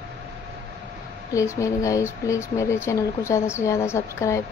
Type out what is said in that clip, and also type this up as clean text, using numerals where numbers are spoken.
Please मेरे guys, please मेरे channel को ज़्यादा से ज़्यादा सब्सक्राइब।